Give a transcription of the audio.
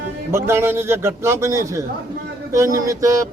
બગદાણાની જે ઘટના બની છે એ નિમિત્તે.